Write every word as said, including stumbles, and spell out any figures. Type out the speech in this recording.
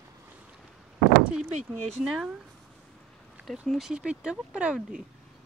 Chceš být něžná? Tak musíš být doopravdy.